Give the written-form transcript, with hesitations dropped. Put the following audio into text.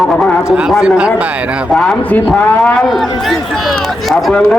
กับมาหากุมพันนะครับ 30 ไปนะครับ 30 พัน เมืองเด้อ